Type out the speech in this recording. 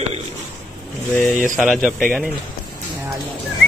ये साला झपटेगा नहीं।